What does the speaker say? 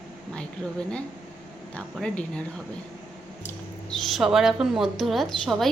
মাইক্রোওভেনে, তারপরে ডিনার হবে। সবার এখন মধ্যরাত, সবাই।